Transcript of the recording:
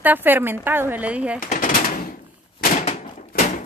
Está fermentado, le dije.